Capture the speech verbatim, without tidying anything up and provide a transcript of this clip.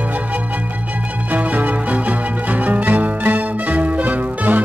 (no speech)